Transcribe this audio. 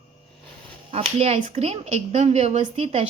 आपली आईस्क्रीम एकदम व्यवस्थित.